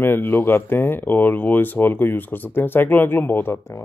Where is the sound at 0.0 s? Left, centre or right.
Left.